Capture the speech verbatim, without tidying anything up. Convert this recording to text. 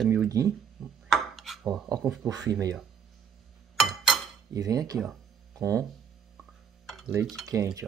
Miudinho. Ó, ó como ficou firme aí, ó. E vem aqui, ó, com leite quente, ó.